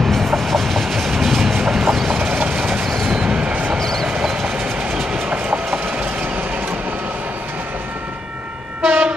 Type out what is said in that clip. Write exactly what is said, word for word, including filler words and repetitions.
(no speech)